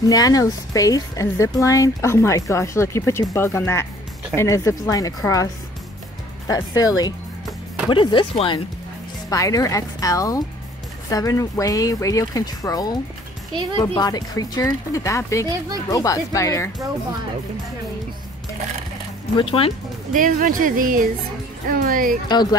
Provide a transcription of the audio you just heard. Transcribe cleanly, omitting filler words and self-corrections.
Nanospace and zip line. Oh my gosh, look, you put your bug on that and a zip line across. That's silly. What is this one? Spider XL, 7-way radio control, robotic creature. Look at that big robot spider. Which one? They have a bunch of these. And like, oh,